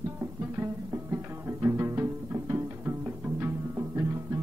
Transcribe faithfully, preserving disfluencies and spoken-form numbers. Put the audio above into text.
(no speech)